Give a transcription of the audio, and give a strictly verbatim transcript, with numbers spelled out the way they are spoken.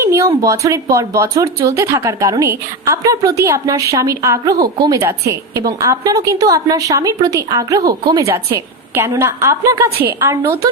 নিয়ম বছরের পর বছর চলতে থাকার কারণে আপনার প্রতি আপনার স্বামীর আগ্রহ কমে যাচ্ছে এবং আপনারও কিন্তু আপনার স্বামীর প্রতি আগ্রহ কমে যাচ্ছে, কেননা আপনার কাছে আর নতুন।